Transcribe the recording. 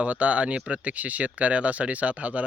होता आणि प्रत्यक्ष शेतकऱ्याला 7,500.